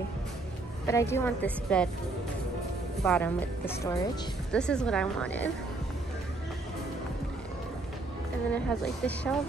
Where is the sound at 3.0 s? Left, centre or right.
Centre.